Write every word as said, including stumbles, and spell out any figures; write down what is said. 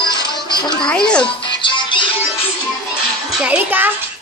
Không thấy được. Nhảy đi con.